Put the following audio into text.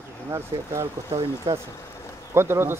Posicionarse acá al costado de mi casa. ¿Cuántos lotes?